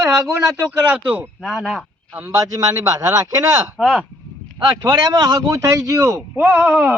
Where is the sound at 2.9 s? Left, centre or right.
Right.